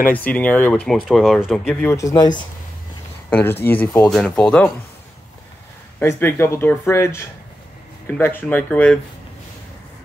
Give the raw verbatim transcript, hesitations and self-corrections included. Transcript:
A nice seating area, which most toy haulers don't give you, which is nice. And they're just easy fold in and fold out. Nice big double door fridge, convection microwave.